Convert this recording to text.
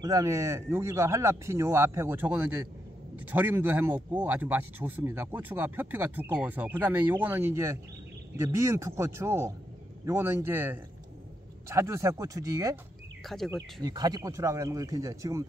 그 다음에 여기가 할라피뇨 앞에고, 저거는 이제 절임도 해 먹고 아주 맛이 좋습니다. 고추가 표피가 두꺼워서. 그 다음에 요거는 이제 미인 풋고추, 요거는 이제 자주색 고추지, 이게 가지고추. 이 가지고추라 그러는 거 이렇게 이제 지금.